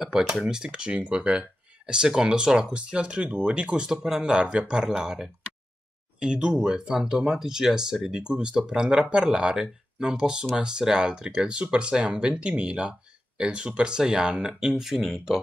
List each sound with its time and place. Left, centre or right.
0.0 s speech: centre